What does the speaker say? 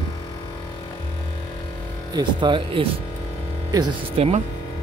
Esta es ese sistema.